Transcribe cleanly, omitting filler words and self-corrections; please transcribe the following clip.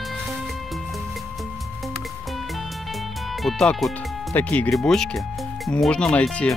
Вот так вот такие грибочки можно найти.